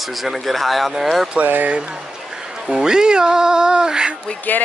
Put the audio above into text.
Who's gonna get high on their airplane? We are! We get